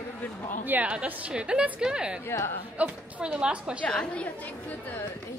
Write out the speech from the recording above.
Been wrong. Yeah, that's true. Then that's good. Yeah. Oh, for the last question. Yeah, I thought you have to include the.